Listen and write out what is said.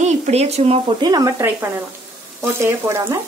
இப்படியே சும்மா போட்டு நம்ம ட்ரை பண்ணலாம், ஓட்டையே போடாம.